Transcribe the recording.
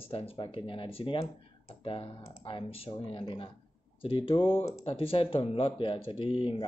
Dan sebagainya. Nah, di sini kan ada imshow-nya nanti. Nah, jadi itu tadi saya download ya, jadi nggak